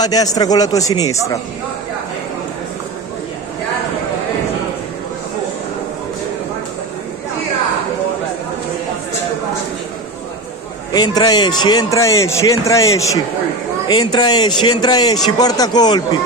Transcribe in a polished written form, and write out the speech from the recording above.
A destra con la tua sinistra. Entra, esci, entra, esci, entra, esci. Entra, esci, entra, esci, porta colpi.